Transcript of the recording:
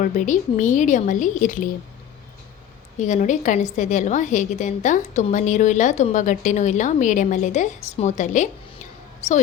ಮೀಡಿಯಮಲ್ಲಿ ಇರಲಿ. ಈಗ ನೋಡಿ, ಕಾಣಿಸ್ತಾ ಇದೆ ಅಲ್ವಾ ಹೇಗಿದೆ ಅಂತ. ತುಂಬ ನೀರು ಇಲ್ಲ, ತುಂಬ ಗಟ್ಟಿನೂ ಇಲ್ಲ, ಮೀಡಿಯಮಲ್ಲಿದೆ, ಸ್ಮೂತಲ್ಲಿ. ಸೊ.